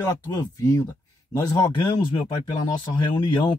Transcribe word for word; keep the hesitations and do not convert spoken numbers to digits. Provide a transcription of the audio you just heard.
Pela tua vinda. Nós rogamos, meu Pai, pela nossa reunião.